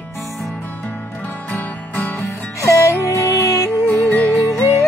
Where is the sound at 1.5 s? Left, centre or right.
Left.